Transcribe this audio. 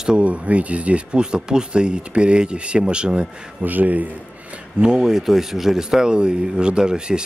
Что вы видите, здесь пусто, пусто, и теперь эти все машины уже новые, то есть уже рестайловые, уже даже все.